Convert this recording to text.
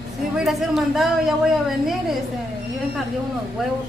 Sí, voy a ir a hacer un mandado, ya voy a venir. Yo encargué unos huevos.